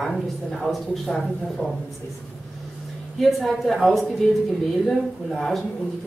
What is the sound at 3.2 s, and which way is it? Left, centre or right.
Speech, centre.